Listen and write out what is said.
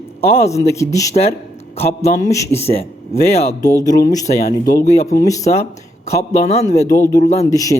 Ağzındaki dişler kaplanmış ise veya doldurulmuşsa, yani dolgu yapılmışsa, kaplanan ve doldurulan dişin